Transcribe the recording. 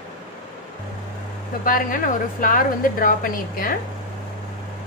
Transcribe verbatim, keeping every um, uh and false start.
இப்போ பாருங்கள், நான் ஒரு ஃப்ளார் வந்து ட்ரா பண்ணியிருக்கேன்.